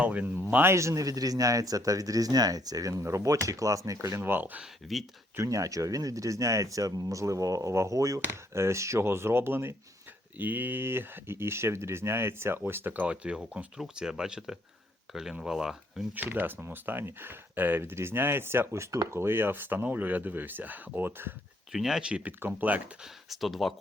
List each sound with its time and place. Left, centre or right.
0.0 s speech: right
0.5 s speech: right
3.0 s speech: right
4.2 s speech: right
4.8 s speech: centre
5.4 s speech: right
8.2 s speech: right
10.3 s speech: right; by 16.0 s centre
16.1 s speech: right
21.7 s speech: centre
22.3 s speech: right
23.3 s speech: centre